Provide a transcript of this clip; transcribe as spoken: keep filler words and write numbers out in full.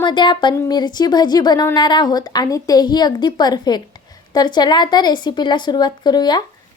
मध्ये आपण मिरची भजी बनवणार आहोत आणि तेही अगदी परफेक्ट. तर चला आता रेसिपीला सुरुवात करूया.